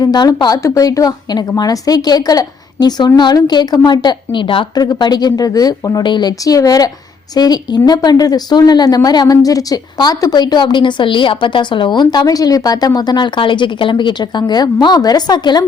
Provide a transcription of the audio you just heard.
இருந்தாலும் பார்த்து போயிட்டு வா, எனக்கு மனசே கேட்கல. நீ சொன்னாலும் கேட்க மாட்ட. நீ டாக்டருக்கு படிக்கின்றது உன்னுடைய லட்சியம் வேற. சரி என்ன பண்றது, சூழ்நிலை அந்த மாதிரி அமைஞ்சிருச்சு, பார்த்து போயிட்டு அப்படின்னு சொல்லி அப்பத்தா சொல்லவும் தமிழ்ச்செல்வி பார்த்தா மொத்த நாள் காலேஜுக்கு கிளம்பிக்கிட்டு இருக்காங்க. அம்மா வெரசா கிளம்பு.